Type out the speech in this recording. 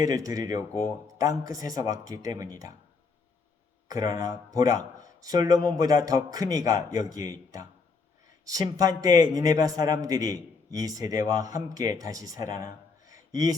들으려고 땅끝에서 왔기 때문이다. 그러나 보라, 솔로몬보다 더 큰 이가 여기에 있다. 심판 때에 니네베 사람들이 이 세대와 함께 다시 살아나 이